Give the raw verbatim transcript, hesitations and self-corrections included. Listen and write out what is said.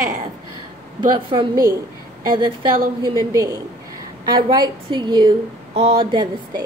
But from me, as a fellow human being, I write to you all devastated.